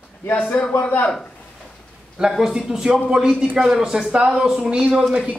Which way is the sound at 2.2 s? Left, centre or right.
Centre.